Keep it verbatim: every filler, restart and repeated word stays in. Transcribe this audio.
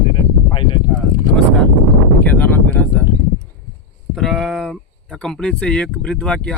पाहिलंय. नमस्कार, मी केदारनाथ बिराजदार. तर अ, या कंपनीचे एक ब्रीदवाक्य.